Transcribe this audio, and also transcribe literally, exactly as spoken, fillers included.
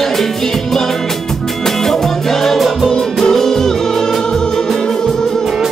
Hekima kwa wana wa Mungu.